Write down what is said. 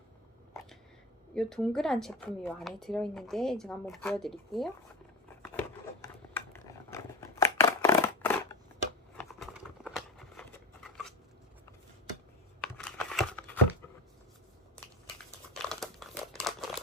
이 동그란 제품이 요 안에 들어있는데 제가 한번 보여드릴게요.